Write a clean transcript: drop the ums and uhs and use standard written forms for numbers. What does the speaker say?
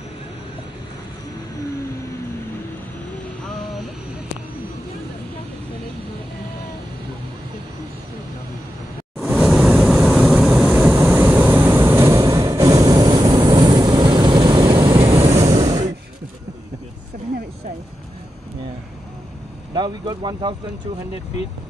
So we know it's safe. Yeah. Now we got 1,200 feet.